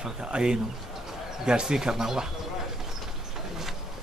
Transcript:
Ayaynu gaarsiin karnaa wax.